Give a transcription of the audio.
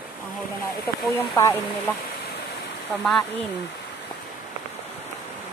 Ang huli na. Ito po yung pain nila. Pamain.